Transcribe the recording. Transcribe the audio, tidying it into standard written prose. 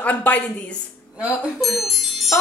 I'm biting these. No.